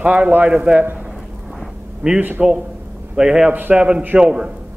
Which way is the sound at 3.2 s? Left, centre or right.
Centre.